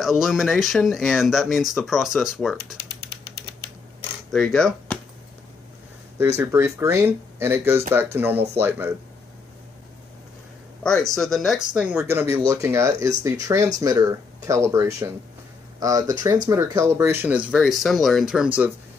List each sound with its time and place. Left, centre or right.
0.0 s speech: centre
4.3 s speech: centre
6.1 s speech: centre
10.8 s speech: centre